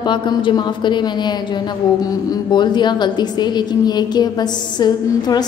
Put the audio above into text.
पाक मुझे माफ़ करे, मैंने जो है ना वो बोल दिया गलती से, लेकिन ये है कि बस थोड़ा।